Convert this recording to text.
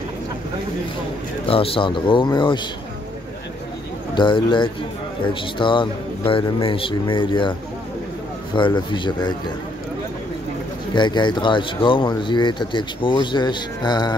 Daar staan de Romeo's. Duidelijk. Kijk, ze staan bij de mainstream media. Vuile vieze rekken. Kijk, hij draait zich om omdat hij weet dat hij exposed is.